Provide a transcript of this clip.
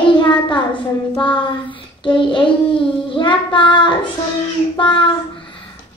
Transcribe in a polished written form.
Ei hia tahsan pa, kei ei hia tahsan pa.